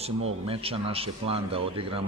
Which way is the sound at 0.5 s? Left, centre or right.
Centre.